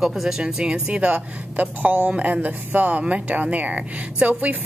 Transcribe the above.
Positions. You can see the palm and the thumb down there. So if we